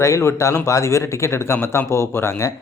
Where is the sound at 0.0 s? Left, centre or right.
Left.